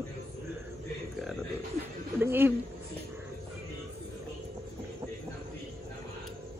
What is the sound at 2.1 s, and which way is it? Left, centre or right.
Speech, centre.